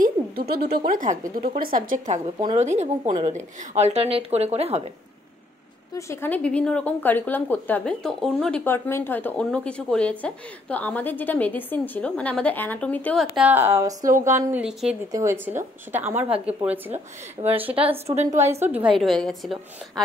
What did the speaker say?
দুটো দুটো করে থাকবে, দুটো করে সাবজেক্ট থাকবে, 15 দিন এবং 15 দিন অল্টারনেট করে করে হবে। তো সেখানে বিভিন্ন রকম কারিকুলাম করতে হবে। তো অন্য ডিপার্টমেন্ট হয়তো অন্য কিছু করিয়েছে, তো আমাদের যেটা মেডিসিন ছিল, মানে আমাদের অ্যানাটমিতেও একটা স্লোগান লিখে দিতে হয়েছিল, সেটা আমার ভাগ্যে পড়েছিল। এবার সেটা স্টুডেন্ট ওয়াইজও ডিভাইড হয়ে গেছিলো। আর